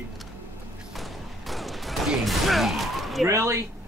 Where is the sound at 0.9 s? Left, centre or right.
Centre.